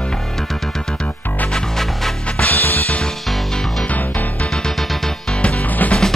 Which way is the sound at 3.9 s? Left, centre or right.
Left.